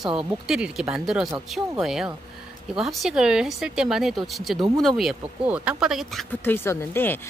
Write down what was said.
목대를 이렇게 만들어서 키운 거예요. 이거 합식을 했을 때만 해도 진짜 너무너무 예뻤고 땅바닥에 딱 붙어 있었는데.